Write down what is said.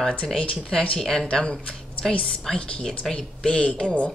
In 1830, and it's very spiky, it's very big. Or